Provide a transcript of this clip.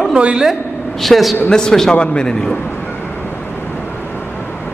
নইলে শেষ নেসফে শাবান মেনে নিল।